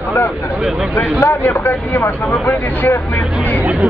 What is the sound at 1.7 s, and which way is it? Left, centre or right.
Speech, left.